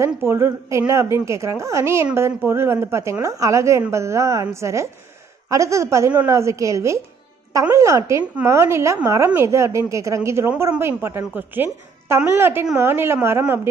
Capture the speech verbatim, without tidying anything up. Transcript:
பொருள் என்ன அப்படின்னு கேட்குறாங்க. அணி என்பதன் பொருள் வந்து பார்த்தீங்கன்னா அழகு என்பது தான் ஆன்சரு. அடுத்தது பதினொன்றாவது கேள்வி, தமிழ்நாட்டின் மாநில மரம் எது அப்படின்னு கேட்குறாங்க. இது ரொம்ப ரொம்ப இம்பார்ட்டன்ட் கொஸ்டின். தமிழ்நாட்டின் மாநில மரம் அப்படி.